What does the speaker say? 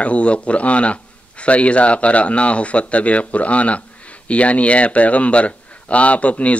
व कुरआना फ़इज़ा क़रअनाहु फ़त्तबि कुरआना, यानी ए पैगंबर, आप अपनी।